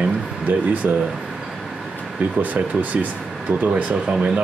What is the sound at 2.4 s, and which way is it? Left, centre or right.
Speech, right.